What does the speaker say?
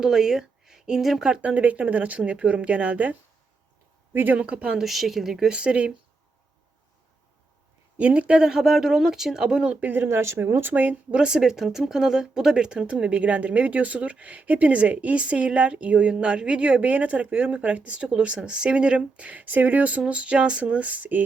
Dolayı indirim kartlarını beklemeden açılım yapıyorum genelde. Videomun kapağını da şu şekilde göstereyim. Yeniliklerden haberdar olmak için abone olup bildirimleri açmayı unutmayın. Burası bir tanıtım kanalı. Bu da bir tanıtım ve bilgilendirme videosudur. Hepinize iyi seyirler, iyi oyunlar. Videoya beğeni atarak ve yorum yaparak destek olursanız sevinirim. Seviliyorsunuz, cansınız. İyi.